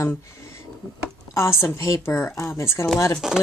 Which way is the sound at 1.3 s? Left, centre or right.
Left.